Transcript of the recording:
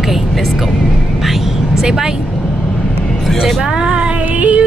Okay, let's go. Bye. Say bye. Adiós. Say bye.